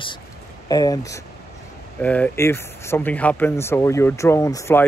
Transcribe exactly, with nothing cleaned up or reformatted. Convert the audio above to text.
And uh, if something happens or your drone flies